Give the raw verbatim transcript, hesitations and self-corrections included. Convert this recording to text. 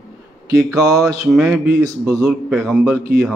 कि काश मैं भी इस बुज़ुर्ग पैगंबर की।